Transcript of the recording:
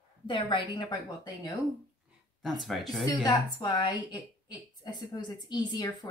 They're writing about what they know. That's very true. So that's why I suppose it's easier for